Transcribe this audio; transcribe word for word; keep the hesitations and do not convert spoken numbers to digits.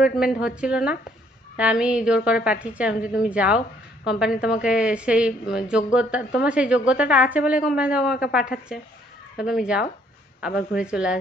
Recruitment হচ্ছিলো না, তা আমি জোর করে পাঠিয়েছি। আমি বলছি তুমি যাও, কোম্পানি তোমাকে সেই যোগ্যতা, তোমার সেই যোগ্যতাটা আছে বলে কোম্পানি তোমাকে পাঠাচ্ছে, তো তুমি যাও, আবার ঘুরে চলে।